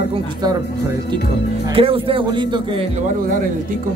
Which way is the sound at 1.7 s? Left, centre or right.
Right.